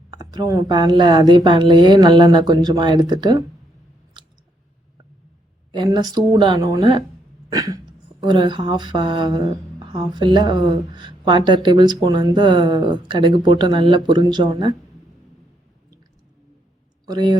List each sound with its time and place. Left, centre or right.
0.1 s a woman's voice: centre
5.7 s a woman's voice: centre
7.5 s a sound: centre
8.2 s a woman's voice: centre
17.1 s a woman's voice: centre